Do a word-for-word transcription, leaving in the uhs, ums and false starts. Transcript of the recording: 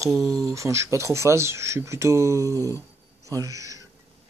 Trop, enfin, je suis pas trop phase, je suis plutôt, enfin, je-